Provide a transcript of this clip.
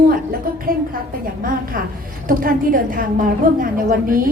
วด แล้วก็เคร่งครัดเป็นอย่างมากค่ะ ทุกท่านที่เดินทางมาร่วมงานในวันนี้